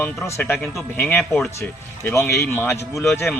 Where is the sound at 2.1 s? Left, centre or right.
Left.